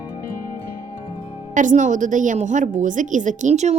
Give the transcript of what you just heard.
Тепер знову додаємо гарбузик і закінчуємо.